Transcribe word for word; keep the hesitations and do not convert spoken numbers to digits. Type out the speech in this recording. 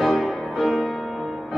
(no speech)